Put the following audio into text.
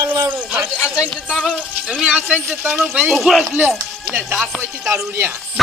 આ સાઈડ જતા રહો. તમે આ સાઈડ જતા રહો ભાઈ. ઉભો રાખ લે. એટલે જાક પછી દારૂ લ્યા.